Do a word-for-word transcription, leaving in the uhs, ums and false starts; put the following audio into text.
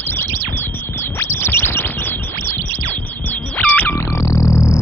(no speech)